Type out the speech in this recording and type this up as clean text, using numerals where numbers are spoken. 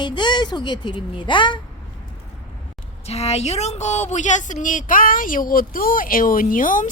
아이들 소개해 드립니다. 자, 이런 거 보셨습니까? 요것도 에오니움.